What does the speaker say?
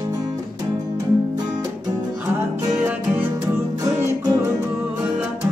Haki agi tu pui ko kola.